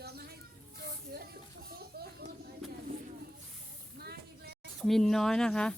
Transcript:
มินน้อยนะคะ